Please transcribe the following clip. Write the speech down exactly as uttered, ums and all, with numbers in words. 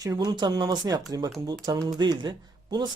Şimdi bunun tanımlamasını yaptırayım. Bakın, bu tanımlı değildi. Bunu